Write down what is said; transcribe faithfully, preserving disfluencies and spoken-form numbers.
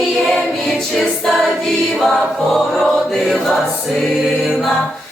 Чиста діва породила сина.